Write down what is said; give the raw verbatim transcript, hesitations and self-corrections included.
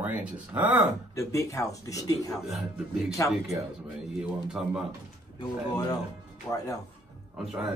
Ranches, huh? The big house, the stick house. The, the big stick house, man. You hear what I'm talking about? You know what's going on right now. I'm trying.